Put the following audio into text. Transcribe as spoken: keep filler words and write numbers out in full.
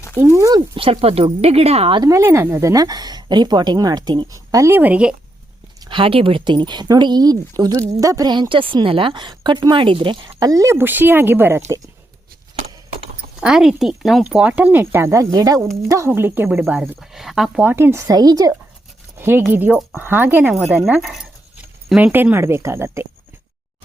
ಇನ್ನೂ ಸ್ವಲ್ಪ ದೊಡ್ಡ ಗಿಡ ಆದಮೇಲೆ ನಾನು ಅದನ್ನು ರಿಪಾಟಿಂಗ್ ಮಾಡ್ತೀನಿ. ಅಲ್ಲಿವರೆಗೆ ಹಾಗೆ ಬಿಡ್ತೀನಿ. ನೋಡಿ, ಈ ಉದ್ದುದ್ದ ಬ್ರ್ಯಾಂಚಸ್ನೆಲ್ಲ ಕಟ್ ಮಾಡಿದರೆ ಅಲ್ಲೇ ಬುಷಿಯಾಗಿ ಬರುತ್ತೆ. ಆ ರೀತಿ ನಾವು ಪಾಟಲ್ಲಿ ನೆಟ್ಟಾಗ ಗಿಡ ಉದ್ದ ಹೋಗಲಿಕ್ಕೆ ಬಿಡಬಾರ್ದು. ಆ ಪಾಟಿನ ಸೈಜ್ ಹೇಗಿದೆಯೋ ಹಾಗೆ ನಾವು ಅದನ್ನು ಮೇಂಟೈನ್ ಮಾಡಬೇಕಾಗತ್ತೆ.